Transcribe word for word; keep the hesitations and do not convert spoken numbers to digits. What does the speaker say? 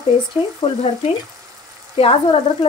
Paste है full भर के। प्याज और अदरक।